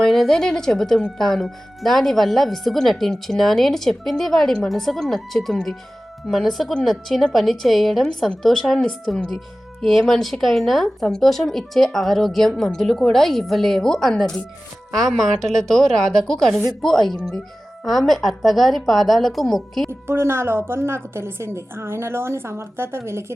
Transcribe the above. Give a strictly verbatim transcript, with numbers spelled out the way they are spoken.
ఇష్టమైనదే నేను చెబుతుంటాను. దానివల్ల విసుగు నటించినా నేను చెప్పింది వాడి మనసుకు నచ్చుతుంది. మనసుకు నచ్చిన పని చేయడం సంతోషాన్నిస్తుంది. ఏ మనిషికైనా సంతోషం ఇచ్చే ఆరోగ్యం మందులు కూడా ఇవ్వలేవు అన్నది. ఆ మాటలతో రాధకు కనువిప్పు అయింది. ఆమె అత్తగారి పాదాలకు మొక్కి. ఇప్పుడు నా లోపం నాకు తెలిసింది. ఆయనలోని సమర్థత వెలికి.